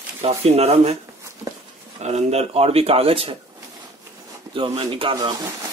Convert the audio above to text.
काफी नरम है और अंदर और भी कागज है जो मैं निकाल रहा हूँ।